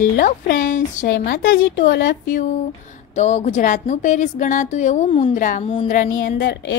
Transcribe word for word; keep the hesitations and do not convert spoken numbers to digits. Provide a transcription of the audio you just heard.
Hello friends, જય માતાજી to all of you. તો ગુજરાતનું પેરિસ ગણાતું એવું મુન્દ્રા, મુન્દ્રાની અંદર.